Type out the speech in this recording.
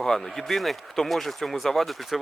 Єдине, хто може цьому завадити, це